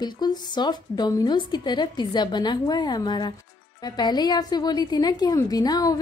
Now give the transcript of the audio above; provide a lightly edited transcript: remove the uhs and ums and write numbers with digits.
बिल्कुल soft Domino's की तरह पिज़्ज़ा बना हुआ है हमारा। मैं पहले ही आपसे बोली थी ना कि हम बिना ओवन।